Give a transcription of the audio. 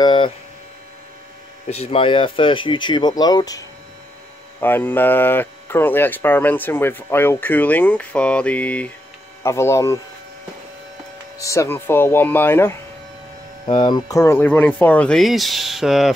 This is my first YouTube upload. I'm currently experimenting with oil cooling for the Avalon 741 miner. I'm currently running four of these.